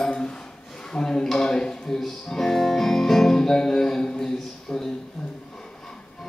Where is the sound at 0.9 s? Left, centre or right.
Centre.